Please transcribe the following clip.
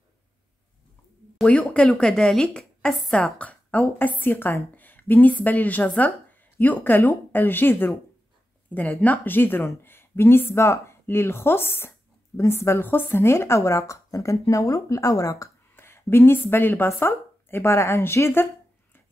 ويؤكل كذلك الساق أو السيقان. بالنسبة للجزر يؤكل الجذر، إذا عندنا جذر. بالنسبة للخس هنا الأوراق، إذا كنتناولوا الأوراق. بالنسبة للبصل عبارة عن جذر.